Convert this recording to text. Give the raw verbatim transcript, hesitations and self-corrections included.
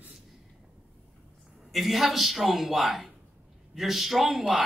If you have a strong why, your strong why.